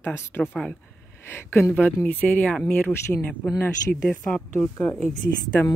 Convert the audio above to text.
Catastrofal. Când văd mizeria, mi-e rușine până și de faptul că există.